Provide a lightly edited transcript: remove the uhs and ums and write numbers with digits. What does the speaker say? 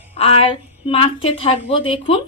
আর মাখতে থাকবো। দেখুন।